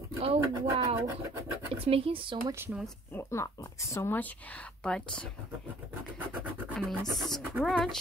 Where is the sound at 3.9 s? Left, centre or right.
Left.